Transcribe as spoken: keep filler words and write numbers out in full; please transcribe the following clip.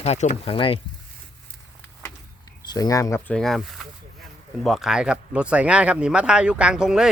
พาชมข้างใน สวยงามครับสวยงาม เป็นบอกขายครับรถใส่ง่ายครับนี่มาท่ายอยู่กลางทงเลย